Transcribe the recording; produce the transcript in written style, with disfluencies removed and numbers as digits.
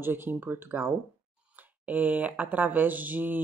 Aqui em Portugal, através de